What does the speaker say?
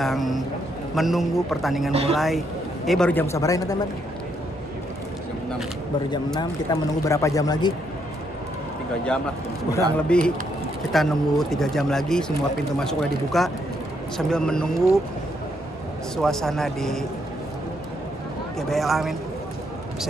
Menunggu pertandingan mulai. Baru jam sabar ya, teman? Jam 6. Baru jam 6, kita menunggu berapa jam lagi? 3 jam lah, jam 9. Kurang lebih kita nunggu 3 jam lagi, semua pintu masuk udah dibuka. Sambil menunggu suasana di GBLA, men. Bisa.